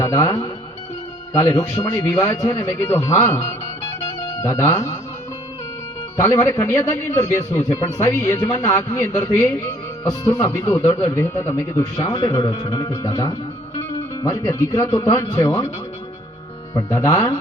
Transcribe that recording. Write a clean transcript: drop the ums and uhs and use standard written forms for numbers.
દાદા, કાલે રૂક્ષ્મણી વિવાહ છે ને? મેં કીધું હા. દાદા, કાલે મારે કન્યાદાનની અંદર બેસવું છે. પણ સાહેબ, યજમાનના આંખની અંદરથી અશ્રુના બિંદુ દળદળ વહેતા હતા. મેં કીધું શા માટે રડો છો? મને કે દાદા, મારે ત્યાં દીકરા તો ત્રણ છે હો, પણ દાદા.